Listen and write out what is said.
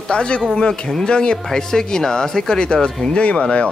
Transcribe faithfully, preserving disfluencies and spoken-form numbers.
따지고 보면 굉장히 발색이나 색깔에 따라서 굉장히 많아요.